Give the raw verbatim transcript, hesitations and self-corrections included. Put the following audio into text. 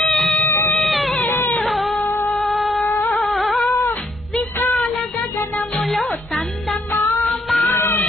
విశాల గగనములో చందమామ.